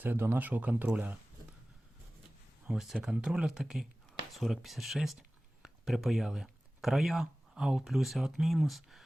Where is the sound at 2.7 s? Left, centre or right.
Centre.